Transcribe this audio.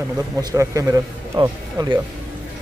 Não dá pra mostrar a câmera. Ó, ali, ó.